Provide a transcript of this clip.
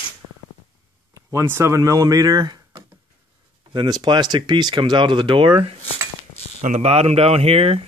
1 7mm. Then this plastic piece comes out of the door on the bottom down here.